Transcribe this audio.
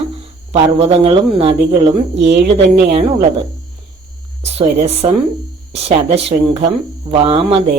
പർവ്വതങ്ങളും നദികളും 7 തന്നെയാണ് ഉള്ളത്. സ്വരസം, ശതശൃംഖം, വാമദേവ.